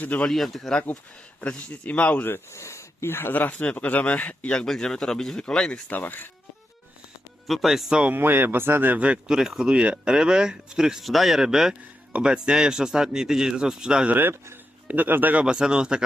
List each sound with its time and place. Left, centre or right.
0.3 s speech: centre
1.4 s speech: left
2.5 s a sound: left
3.1 s speech: left
3.3 s speech: left
4.6 s speech: centre
5.9 s speech: left
7.4 s speech: centre
8.1 s speech: right
9.2 s speech: centre
9.7 s speech: right
14.1 s speech: right
15.4 s speech: centre